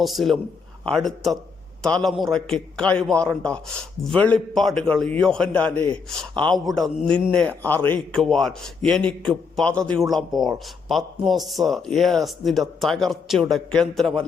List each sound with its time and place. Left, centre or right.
0.0 s a man's voice: centre